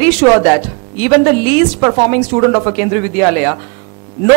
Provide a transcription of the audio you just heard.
Sure that even the least performing student of a Kendriya Vidyalaya, no